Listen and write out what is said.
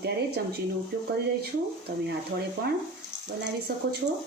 અત્યારે ચમચીનો ઉપયોગ કરી રહી છું, તમે હાથ વડે પણ બનાવી શકો છો.